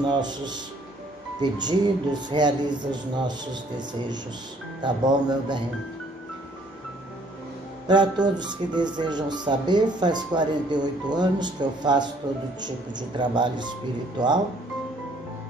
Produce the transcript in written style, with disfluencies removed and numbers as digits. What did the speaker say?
Nossos pedidos, realiza os nossos desejos, tá bom, meu bem? Para todos que desejam saber, faz 48 anos que eu faço todo tipo de trabalho espiritual.